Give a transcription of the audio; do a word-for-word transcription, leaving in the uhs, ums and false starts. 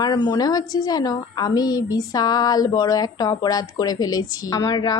আমার মনে হচ্ছে যেন আমি বিশাল বড় একটা অপরাধ করে ফেলেছি। আমার।